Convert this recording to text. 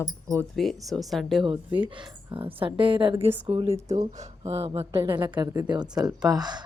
ಹೋದ್ವಿ. So Sunday ಹೋದ್ವಿ. Sunday ನನಗೆ ಸ್ಕೂಲಿತ್ತು. ಮಕ್ಕಳನ್ನೆಲ್ಲ ಕರೆದಿದ್ದೆ ಒಂದು ಸ್ವಲ್ಪ.